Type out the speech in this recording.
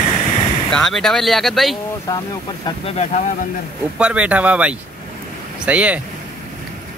कहाँ बैठा हुआ है लियाकत भाई? वो सामने ऊपर छत पे बैठा हुआ है बंदर। ऊपर बैठा हुआ भाई, सही है।